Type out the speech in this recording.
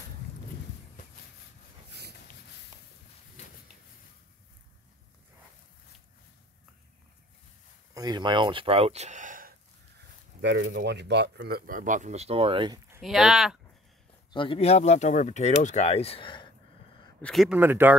These are my own sprouts. Better than the ones you bought from the I bought from the store, eh? Yeah. So if you have leftover potatoes, guys, just keep them in a dark.